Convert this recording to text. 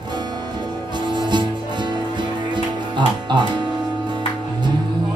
Ah, ah.